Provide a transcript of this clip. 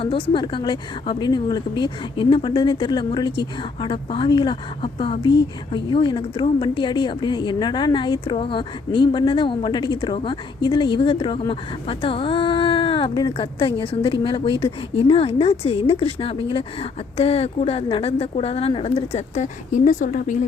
சந்தோஷமாக இருக்காங்களே அப்படின்னு இவங்களுக்கு அப்படியே என்ன பண்ணுறதுனே தெரில முரளிக்கு. அட பாவிகளா, அப்போ அபி ஐயோ எனக்கு துரோகம் பண்ணிட்டியாடி அப்படின்னு. என்னடா நாய் துரோகம், நீ பண்ணதான் உன் பொண்டாட்டிக்கு துரோகம், இதில் இவங்க துரோகமா பார்த்தா அப்படின்னு கத்த இங்கே சுந்தரி மேலே போயிட்டு என்னாச்சு என்ன கிருஷ்ணா அப்படிங்கிற. அத்தை கூடாது நடந்த கூடாதெல்லாம் நடந்துருச்சு அத்தை, என்ன சொல்கிற அப்படிங்கிற.